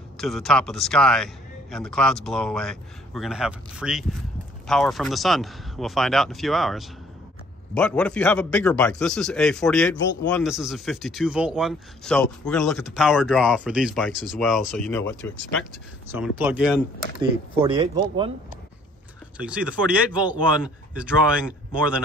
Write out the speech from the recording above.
To the top of the sky and the clouds blow away, we're gonna have free power from the sun. We'll find out in a few hours. But what if you have a bigger bike? This is a 48 volt one. This is a 52 volt one. So we're gonna look at the power draw for these bikes as well, so you know what to expect. So I'm gonna plug in the 48 volt one. So you can see the 48 volt one is drawing more than